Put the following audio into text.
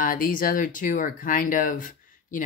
These other two are kind of,